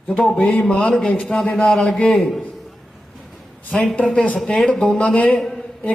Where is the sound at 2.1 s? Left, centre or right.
Centre.